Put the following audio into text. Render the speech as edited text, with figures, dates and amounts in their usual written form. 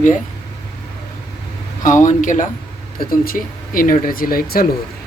हा ऑन केला तर तुमची इन्व्हर्टरची लाईट चालू होते.